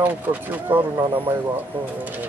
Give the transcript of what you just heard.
なんか記憶あるな、名前は。うん。